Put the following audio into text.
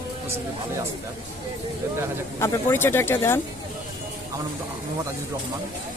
পরিস্থিতি ভালোই আছে তার। দেখা যাক। আপনার পরিচয়টা একটা দেন। আমার নাম মোহাম্মদ আজিজুর রহমান।